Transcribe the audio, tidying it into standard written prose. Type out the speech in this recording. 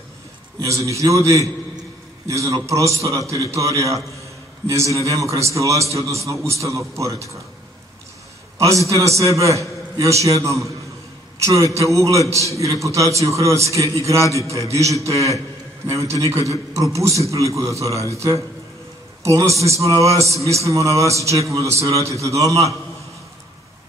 Njezinih ljudi, njezinog prostora, teritorija, njezine demokratske vlasti, odnosno ustavnog poretka. Pazite na sebe, još jednom, čuvajte ugled i reputaciju Hrvatske i gradite, dižite je, nemojte nikad propustiti priliku da to radite. Ponosni smo na vas, mislimo na vas i čekamo da se vratite doma.